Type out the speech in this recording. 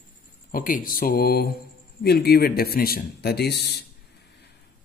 Okay, so we'll give a definition, that is,